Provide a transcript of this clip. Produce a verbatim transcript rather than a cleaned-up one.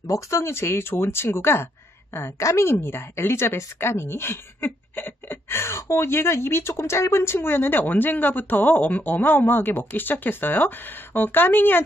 먹성이 제일 좋은 친구가 아, 까밍입니다. 엘리자베스 까밍이. 어, 얘가 입이 조금 짧은 친구였는데 언젠가부터 어마어마하게 먹기 시작했어요. 어, 까밍이한테.